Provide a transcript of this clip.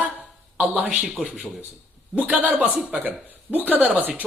Allah'a şirk koşmuş oluyorsun. Bu kadar basit bakın. Bu kadar basit. Çok